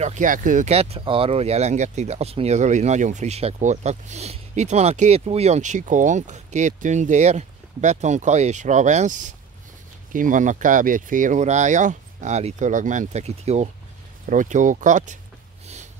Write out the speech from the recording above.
Rakják őket, arról, hogy elengedték, de azt mondja az, hogy nagyon frissek voltak. Itt van a két újonc csikónk, két tündér, Betonka és Ravens. Kim vannak kb. Egy fél órája, állítólag mentek itt jó rotyókat.